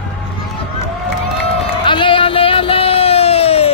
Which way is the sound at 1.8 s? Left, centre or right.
Centre.